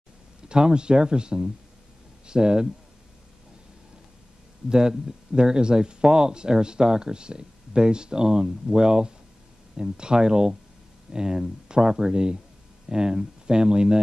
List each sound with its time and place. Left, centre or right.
0.5 s speech: right
4.6 s speech: centre